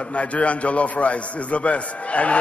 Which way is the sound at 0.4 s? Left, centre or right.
Left.